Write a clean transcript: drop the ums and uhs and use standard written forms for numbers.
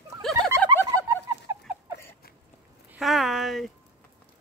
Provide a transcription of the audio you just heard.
Hi.